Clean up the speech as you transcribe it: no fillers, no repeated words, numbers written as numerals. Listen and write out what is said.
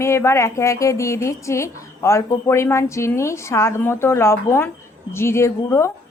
আমি এবার একে একে দিয়ে দিচ্ছি অল্প পরিমাণ চিনি, স্বাদ মতো লবণ, জিরে গুঁড়ো।